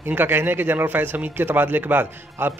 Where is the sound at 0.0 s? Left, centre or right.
Right.